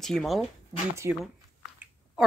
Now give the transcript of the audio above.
Model, GT.